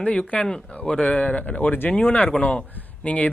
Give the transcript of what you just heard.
You can ஒரு ஜென்யூனாக இருக்கணும். நீங்கள்.